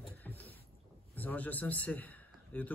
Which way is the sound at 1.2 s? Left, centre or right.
Centre.